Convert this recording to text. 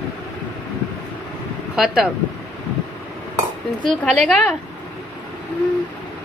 खत्म। प्रिंसू खा लेगा?